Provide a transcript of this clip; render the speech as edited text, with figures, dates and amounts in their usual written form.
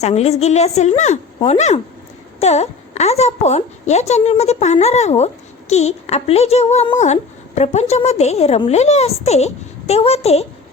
चांगलीच गेली असेल ना? हो ना? तर आज आपण या चॅनलमध्ये पाहणार आहोत की आपले जेव्हा मन प्रपंचामध्ये रमलेले असते तेव्हा ते.